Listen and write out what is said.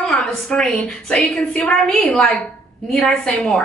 On the screen so you can see what I mean. Like, need I say more?